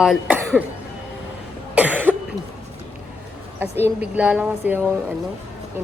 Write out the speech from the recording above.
As in, bigla lang kasi akong ano,